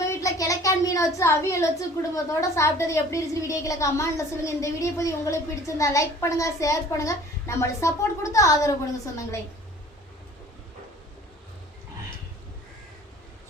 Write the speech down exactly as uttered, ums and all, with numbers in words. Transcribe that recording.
வீட்டில் கிழக்கான் மீனை வச்சு அவியல் வச்சு குடும்பத்தோட சாப்பிட்டது எப்படி இருந்துச்சு வீடியோ கீழே கமெண்ட்ல சொல்லுங்க. இந்த வீடியோ பத்தி உங்களுக்கு பிடிச்சிருந்தா லைக் பண்ணுங்க, ஷேர் பண்ணுங்க, நம்மளை சப்போர்ட் கொடுத்து ஆதரவு கொடுங்க சொந்தங்களே.